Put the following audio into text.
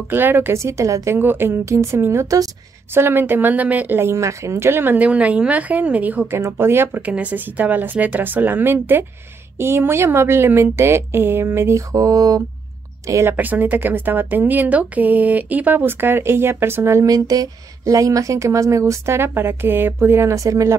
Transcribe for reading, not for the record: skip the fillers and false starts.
Claro que sí, te la tengo en 15 minutos, solamente mándame la imagen. Yo le mandé una imagen, me dijo que no podía porque necesitaba las letras solamente y muy amablemente me dijo la personita que me estaba atendiendo que iba a buscar ella personalmente la imagen que más me gustara para que pudieran hacerme la